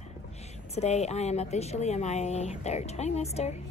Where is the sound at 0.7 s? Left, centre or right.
Centre.